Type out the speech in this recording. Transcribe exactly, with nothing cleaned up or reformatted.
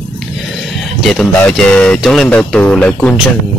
Chị tuần tới chị chống lên đầu tù lại cuốn chân.